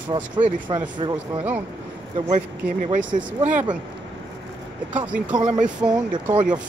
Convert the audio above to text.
Frustrated, trying to figure out what's going on. The wife came in, the wife says, "What happened? The cops didn't call on my phone. They call your